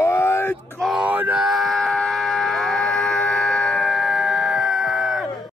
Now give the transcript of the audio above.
Goldkrone!